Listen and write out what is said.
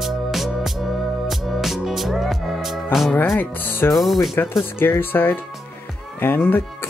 Alright, so we got the scary side and the